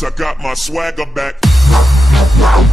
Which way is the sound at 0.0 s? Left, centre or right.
Centre.